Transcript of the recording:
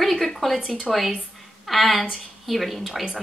Really good quality toys, and he really enjoys them.